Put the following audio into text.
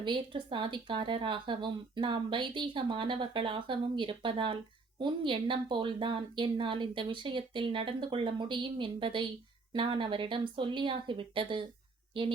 வேற்று சாதிக்காரராகவும் நாம் வைதீகமானவர்களாகவும் இருப்பதால் உன் எண்ணம் போல்தான் என்னால் இந்த விஷயத்தில் நடந்து கொள்ள முடியும் என்பதை நான் அவரிடம் சொல்லியாகிவிட்டது.